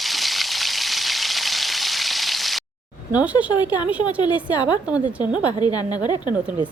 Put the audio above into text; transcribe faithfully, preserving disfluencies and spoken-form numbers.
নমস্কার সবাইকে, আমি সময় চলে এসেছি আবার তোমাদের জন্য বাহারি রান্নাঘরে একটা নতুন রেসিপি।